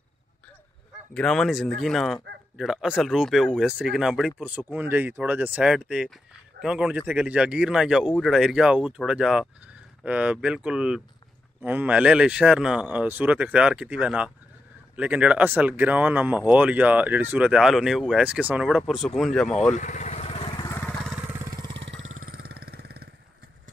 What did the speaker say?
گراواں نی زندگی نا جیڑا اصل روپ ہے، او اس طریقے نال بڑی پرسکون جئی، تھوڑا جہا سائیڈ تے، کیونکہ ہن جتھے گلی جاگیر نا یا او جیڑا ایریا، او تھوڑا جہا بالکل ہن محلے آلے شہر نا صورت اختیار کیتی وے نا، لیکن جیڑا اصل گراواں نا ماحول یا جیڑی صورت حال ہونی، او اس قسم نا بڑا پرسکون جہا ماحول۔